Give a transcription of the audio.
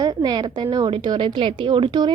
നേരത്തെ തന്നെ ഓഡിറ്റോറിയത്തിലെത്തി. ഓഡിറ്റോറിയം.